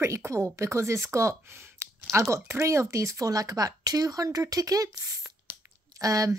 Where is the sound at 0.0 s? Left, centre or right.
Right.